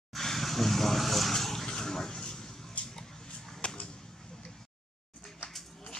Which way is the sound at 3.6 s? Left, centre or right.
Left.